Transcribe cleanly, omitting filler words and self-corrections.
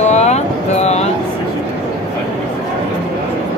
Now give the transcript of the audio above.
Да.